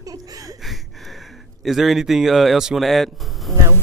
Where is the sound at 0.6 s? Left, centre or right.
Centre.